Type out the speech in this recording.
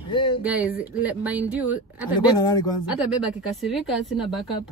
Guys, mind you, hata Alikuwa na nani kwanza? Hata beba akikasirika sina backup.